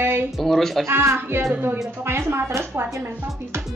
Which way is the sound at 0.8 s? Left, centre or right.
Right.